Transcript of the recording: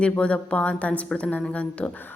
ಇರ್ಬೋದಪ್ಪ ಅಂತ ಅನಿಸ್ಬಿಡ್ತು ನನಗಂತೂ.